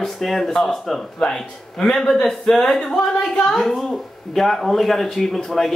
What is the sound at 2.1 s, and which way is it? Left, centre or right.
Speech, centre.